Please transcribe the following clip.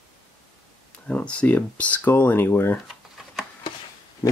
I don't see a skull anywhere.